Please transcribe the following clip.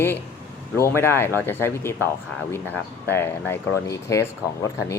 ล้วงไม่ได้เราจะใช้วิธีต่อขา winch นะครับ แต่ในกรณีเคสของรถคันนี้